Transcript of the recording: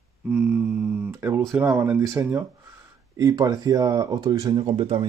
Evolucionaban en diseño y parecía otro diseño completamente.